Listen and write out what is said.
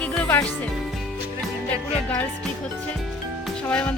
Group আসছে, পুরো girls trip হচ্ছে, সবাই আমাদের।